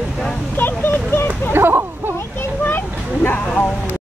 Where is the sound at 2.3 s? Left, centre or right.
Left.